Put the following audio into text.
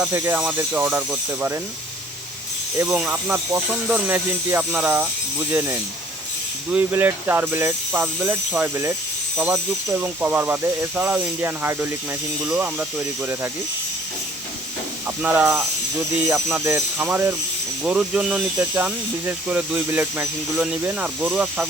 থেকে আমাদেরকে অর্ডার করতে পারেন এবং আপনার পছন্দের মেশিনটি আপনারা বুঝে নেন। 2 blade, 4 blade, 5 blade, 6 blade, কভারযুক্ত এবং কভার বাদে। এছাড়াও ইন্ডিয়ান হাইড্রোলিক মেশিনগুলো আমরা তৈরি করে থাকি। আপনারা যদি আপনাদের খামারের গরুর জন্য নিতে চান, বিশেষ করে 2 ব্লেড মেশিনগুলো নেবেন। আর গরু আর ছাগল।